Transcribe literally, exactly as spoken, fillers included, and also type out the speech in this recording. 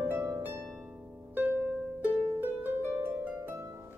(no speech)